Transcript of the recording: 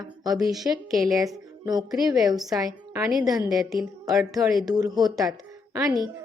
अभिषेक केल्यास नोकरी, व्यवसाय आणि धंद्यातील अडथळे दूर होतात आणि.